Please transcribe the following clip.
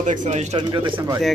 দেখছেন, স্টার্টিংটা দেখছেন ভাই।